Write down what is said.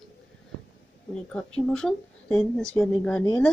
Und den Köpfchen muscheln, denn es werden die Garnele.